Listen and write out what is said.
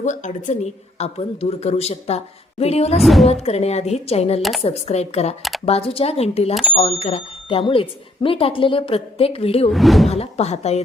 अडचणी आपण दूर करू शकता. व्हिडिओला सुरुवात करण्याआधी चॅनलला सबस्क्राईब करा, बाजूच्या घंटीला ऑल करा, त्यामुळेच मी टाकलेले प्रत्येक व्हिडिओ तुम्हाला पाहता येतील.